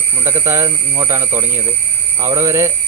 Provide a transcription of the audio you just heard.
മുണ്ടക്കത്താഴം ഇങ്ങോട്ടാണ് തുടങ്ങിയത്. അവിടെ വരെ.